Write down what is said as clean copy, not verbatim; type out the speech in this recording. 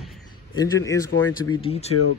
Engine is going to be detailed.